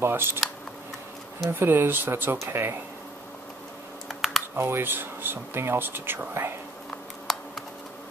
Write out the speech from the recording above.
Bust. And if it is, that's okay. There's always something else to try.